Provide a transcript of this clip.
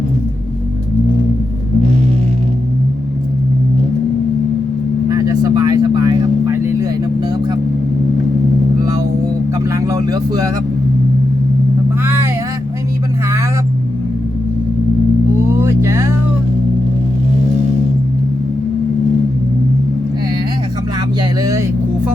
น่าจะสบายสบายครับ ไปเรื่อยๆเนิบๆครับ เรากำลังเราเหลือเฟือครับ สบายฮะไม่มีปัญหาครับ โอ้ยแจ๋ว แหมคำรามใหญ่เลยขู่ฟ้า